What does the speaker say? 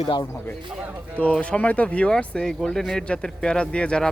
দারুণ হবে। তো সম্মানিত ভিউয়ার্স, এই গোল্ডেন এইট জাতের পেয়ারা দিয়ে যারা